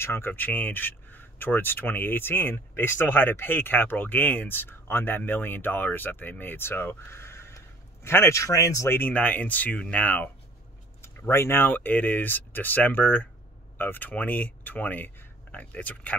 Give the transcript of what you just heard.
Chunk of change towards 2018, they still had to pay capital gains on that $1 million that they made. So kind of translating that into now. Right now it is December of 2020. It's kind